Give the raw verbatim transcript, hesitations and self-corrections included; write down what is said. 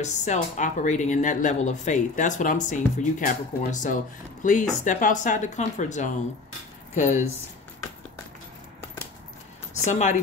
Yourself operating in that level of faith. That's what I'm seeing for you, Capricorn. So please step outside the comfort zone, because somebody